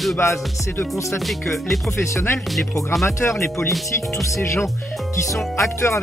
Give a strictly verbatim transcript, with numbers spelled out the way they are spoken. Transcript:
De base, c'est de constater que les professionnels, les programmateurs, les politiques, tous ces gens qui sont acteurs.